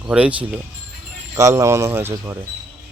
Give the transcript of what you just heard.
ঘরেই ছিল, কাল নামানো হয়েছে ঘরে।